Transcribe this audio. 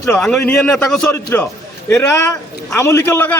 আঙ্গ ইউনিয়ন নেতাকে চরিত্র, এরা আমলিকের লাগা।